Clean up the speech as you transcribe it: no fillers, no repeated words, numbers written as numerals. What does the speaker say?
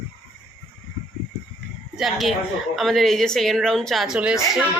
যাকে আমাদের এই যে সেকেন্ড রাউন্ড চা চলে এসছে।